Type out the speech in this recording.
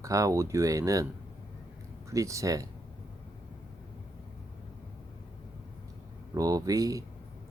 카 오디오에는 preset, 로비.